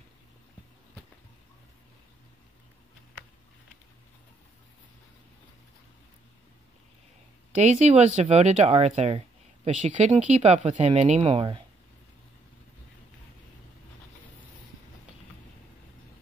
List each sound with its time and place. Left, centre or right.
7.5 s speech: right